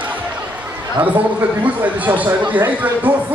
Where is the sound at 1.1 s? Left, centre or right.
Centre.